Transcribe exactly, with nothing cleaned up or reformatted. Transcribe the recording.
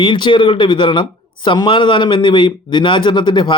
വീൽചെയറുകളുടെ വിതരണം, സമ്മാനദാനം എന്നിവയും ദിനാചരണത്തിന്റെ.